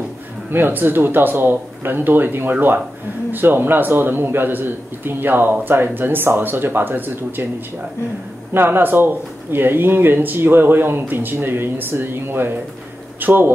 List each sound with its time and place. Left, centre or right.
0.5 s a man's voice: right
8.5 s speech: right